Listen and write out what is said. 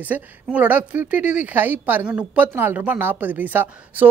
உங்களோட 52 week high பாருங்கள், 34 ரூபாய் 40 பைசா. ஸோ.